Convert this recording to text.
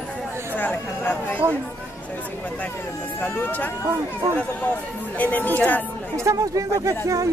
Soy Alejandra Reyes, soy 50 Ángeles Nuestra Lucha. Nosotros somos enemigas. Estamos viendo que aquí hay